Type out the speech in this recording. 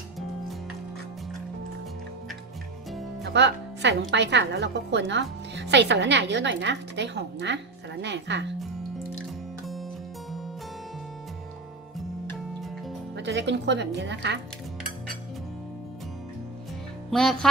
แล้วก็ใส่ลงไปค่ะแล้วเราก็คนเนาะใส่สาระแหน่เยอะหน่อยนะจะได้หอมนะสาระแหน่ค่ะ เราจะได้ข้นๆแบบนี้นะคะ เมื่อข้